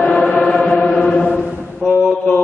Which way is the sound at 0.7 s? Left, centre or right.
Left.